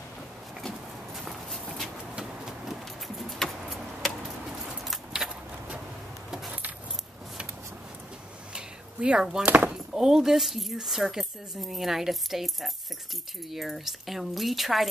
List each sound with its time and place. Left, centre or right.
1.1 s walk: centre
2.6 s vehicle: centre
8.5 s a sound: centre
9.8 s speech: centre